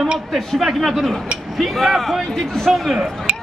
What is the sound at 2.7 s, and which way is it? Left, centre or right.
Speech, centre.